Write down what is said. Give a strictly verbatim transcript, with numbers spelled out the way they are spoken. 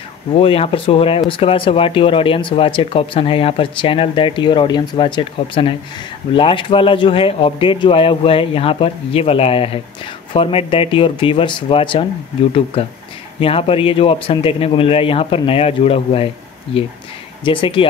वो यहाँ पर शो हो रहा है। उसके बाद से what your audience watch it का ऑप्शन है, यहाँ पर channel that your audience watch it का ऑप्शन है। लास्ट वाला जो है अपडेट जो आया हुआ है यहाँ पर ये वाला आया है, format that your viewers watch on YouTube का। यहाँ पर ये जो ऑप्शन देखने को मिल रहा है यहाँ पर नया जुड़ा हुआ है ये, जैसे कि।